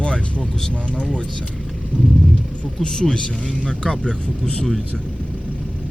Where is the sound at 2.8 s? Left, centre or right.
Left.